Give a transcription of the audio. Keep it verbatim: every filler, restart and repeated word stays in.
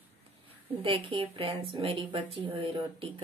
देखिए फ्रेंड्स, मेरी बची हुई रोटी।